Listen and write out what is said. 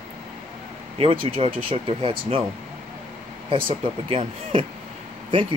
The other two judges shook their heads no. Hess stepped up again. Thank you,